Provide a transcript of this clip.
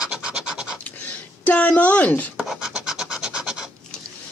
Diamond.